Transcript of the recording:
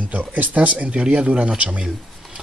Estas en teoría duran 8000.